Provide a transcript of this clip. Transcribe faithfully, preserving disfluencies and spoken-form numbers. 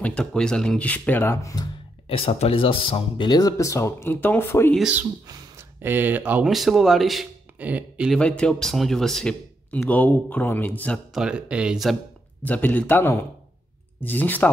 Muita coisa além de esperar essa atualização, beleza, pessoal? Então foi isso. É, alguns celulares, é, ele vai ter a opção de você, igual o Chrome, é, desabilitar não, desinstalar.